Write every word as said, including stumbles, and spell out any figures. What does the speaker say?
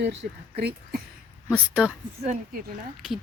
भाकरी. मस्त. केली ना.